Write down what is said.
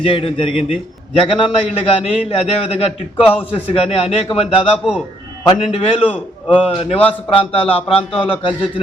చేయడం జరిగింది. జగనన్న ఇల్లు కానీ, అదేవిధంగా టిడ్కో హౌసెస్ కానీ అనేక మంది దాదాపు 12,000 నివాస ప్రాంతాలు ఆ ప్రాంతంలో కలిసి వచ్చిన.